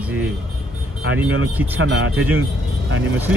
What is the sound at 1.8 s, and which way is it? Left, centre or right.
Speech, right.